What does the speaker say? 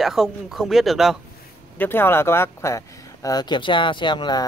Sẽ không biết được đâu. Tiếp theo là các bác phải kiểm tra xem là.